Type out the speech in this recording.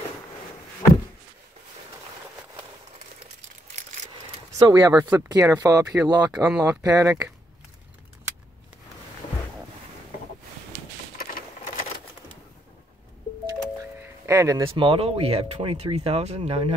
So we have our flip key on our fob here, lock, unlock, panic. And in this model, we have 23,900.